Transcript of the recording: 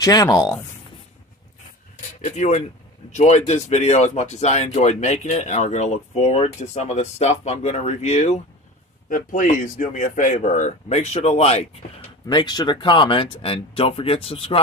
Channel. If you enjoyed this video as much as I enjoyed making it and are going to look forward to some of the stuff I'm going to review, then please do me a favor. Make sure to like, make sure to comment, and don't forget to subscribe.